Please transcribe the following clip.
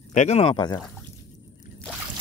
Pega não, rapaziada.